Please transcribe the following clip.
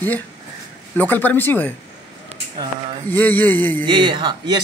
ये local permissive है। ये हाँ, ये।